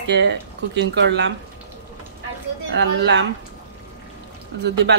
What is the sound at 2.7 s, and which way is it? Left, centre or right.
Speech, right.